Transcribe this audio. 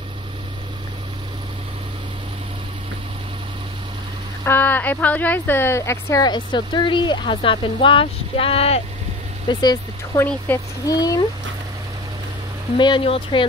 I apologize, the Xterra is still dirty. It has not been washed yet. This is the 2015 manual.